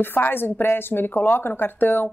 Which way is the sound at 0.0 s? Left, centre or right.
Left.